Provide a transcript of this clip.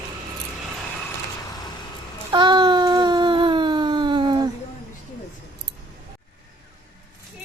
বৃষ্টি হয়েছে।